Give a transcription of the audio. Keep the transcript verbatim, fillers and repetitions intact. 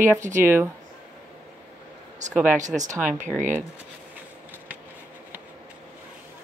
You have to do is go back to this time period.